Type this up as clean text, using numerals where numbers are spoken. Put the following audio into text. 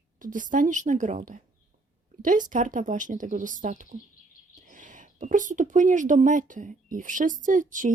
To dostaniesz nagrodę. I to jest karta właśnie tego dostatku. Po prostu dopłyniesz do mety i wszyscy ci